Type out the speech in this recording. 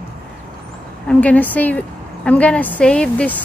I'm gonna save this.